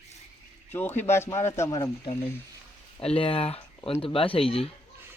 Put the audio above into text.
ચોખી બાસ મારે તમારા મોટા નહીં. અલ્યા, ઓન તો બાસ આવી જઈ.